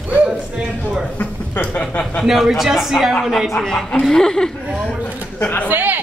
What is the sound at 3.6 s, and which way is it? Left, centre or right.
Speech, centre.